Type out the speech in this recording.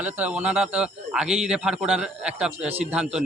তাহলে তো ওনারা তো আগেই রেফার করার একটা সিদ্ধান্ত।